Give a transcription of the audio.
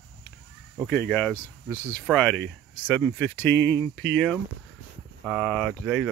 Okay guys, this is Friday, 7:15 p.m. Today